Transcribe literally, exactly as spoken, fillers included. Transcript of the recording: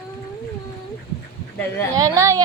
Dala. Yan na,